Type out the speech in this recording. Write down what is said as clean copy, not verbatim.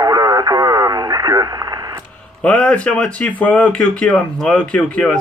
Voilà, à toi, Steven. Ouais, affirmatif, ouais, ok, ouais, ok, ouais,